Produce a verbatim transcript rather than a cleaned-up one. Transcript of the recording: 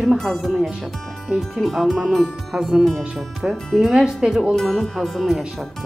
Hazzını yaşattı. Eğitim almanın hazzını yaşattı. Üniversiteli olmanın hazzını yaşattı.